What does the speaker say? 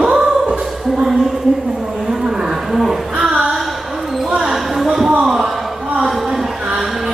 แล้ววันนี้นึกยังไงนะมาหาพ่อ อ้าวหนูว่าดูว่าพ่ออยู่ราชการใช่ไหม